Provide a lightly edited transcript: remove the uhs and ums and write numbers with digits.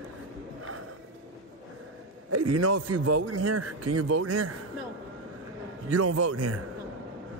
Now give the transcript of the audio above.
Hey, do you know if you vote in here? Can you vote in here? No. You don't vote in here? No.